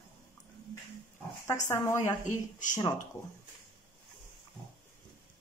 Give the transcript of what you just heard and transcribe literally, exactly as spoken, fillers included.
Tak samo jak i w środku.